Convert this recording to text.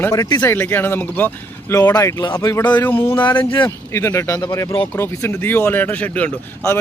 കൊരട്ടി സൈഡിലേക്കാണ് നമുക്കിപ്പോൾ ലോഡായിട്ടുള്ളത്. അപ്പോൾ ഇവിടെ ഒരു 3-4 ഇതുണ്ട് കേട്ടോ, എന്താ പറയുക, ബ്രോക്കർ ഓഫീസ് ഉണ്ട്. ഈ ഓലയുടെ ഷെഡ് കണ്ടു. അതുപോലെ.